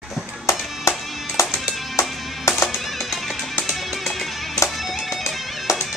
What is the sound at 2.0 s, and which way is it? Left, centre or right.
Music, centre.